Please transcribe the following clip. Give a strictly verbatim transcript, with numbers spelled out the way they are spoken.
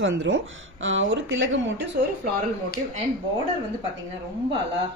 வந்துடும். ஒரு திலக மோட்டிவ்ஸ், ஒரு floral motive and border வந்து பார்த்தீங்கன்னா ரொம்ப அழகா.